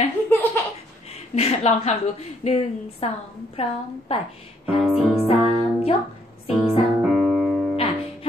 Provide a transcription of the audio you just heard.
ลองทำดู1 2พร้อมไป5 4 3ยก4 3อ่ะ